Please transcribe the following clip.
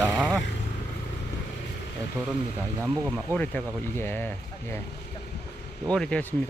예, 도로입니다. 이 나무가 막 오래돼가고 이게, 예, 오래됐습니다.